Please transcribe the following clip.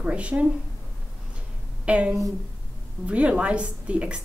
Migration and realize the